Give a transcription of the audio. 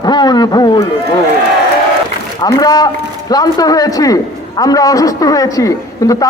ভুল ভুল ভুল। আমরা ক্লান্ত হয়েছি, আমরা অসুস্থ হয়েছি, কিন্তু।